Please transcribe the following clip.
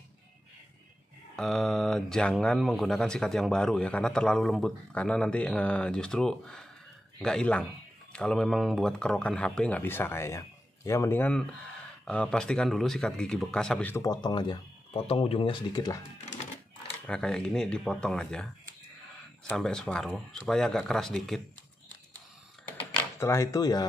Jangan menggunakan sikat yang baru ya, karena terlalu lembut, karena nanti justru nggak hilang. Kalau memang buat kerokan HP nggak bisa kayaknya. Ya mendingan pastikan dulu sikat gigi bekas, habis itu potong aja, potong ujungnya sedikit lah. Nah kayak gini dipotong aja sampai separuh supaya agak keras sedikit. Setelah itu ya.